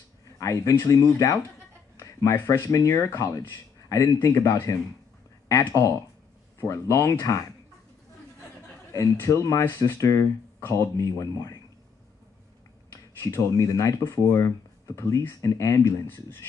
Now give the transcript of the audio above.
I eventually moved out. My freshman year of college, I didn't think about him at all for a long time until my sister called me one morning. She told me the night before, the police and ambulances